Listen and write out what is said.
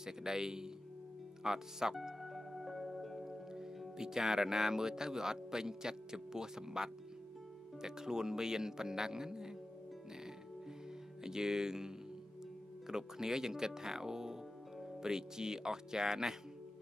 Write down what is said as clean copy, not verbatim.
សេចក្តីអត់សុខ ពិចារណាមើលទៅវាអត់ពេញចិត្តចំពោះសម្បត្តិតែខ្លួនមានប៉ុណ្ណឹងណា។ យើងគ្រប់គ្នាយើងគិតថា អូ ព្រះជាអស្ចារ្យណាស់។